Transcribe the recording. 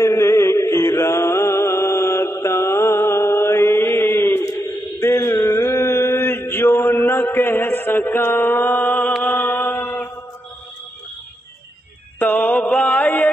की रात आई, दिल जो न कह सका। तौबा।